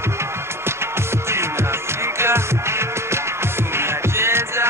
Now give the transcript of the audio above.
Tunafika, tunacheza.